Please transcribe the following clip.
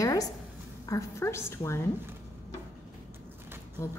Our first one, we'll